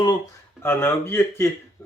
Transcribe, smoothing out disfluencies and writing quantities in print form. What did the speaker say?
А на об'єкті.